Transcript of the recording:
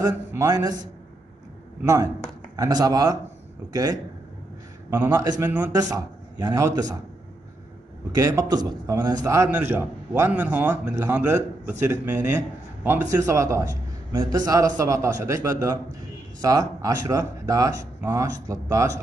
Minus 9، عندنا 7، okay، بدنا ننقص منهم 9، يعني هون 9، okay، ما بتزبط، فبدنا نستعاد نرجع 1 من هون، من ال 100 بتصير 8، هون بتصير 17. من ال 9 لل 17 قديش بدها؟ 9، 10، 11، 12، 13.